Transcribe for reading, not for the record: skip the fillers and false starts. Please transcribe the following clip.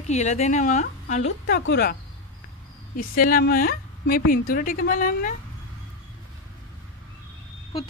කියලා දෙනවා අලුත් අකුරක්. ඉස්සෙල්ලම මේ පින්තූර ටික බලන්න.